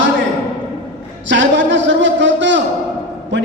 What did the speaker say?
आहे. साहेबांना सर्व कळतं, पण.